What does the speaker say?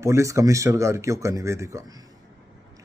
Police commissioner గారికి ఒక నివేదిక.